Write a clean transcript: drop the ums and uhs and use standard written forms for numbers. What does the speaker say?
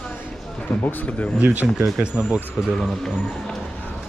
Тут на бокс ходив. Дівчинка якась на бокс ходила, напевно.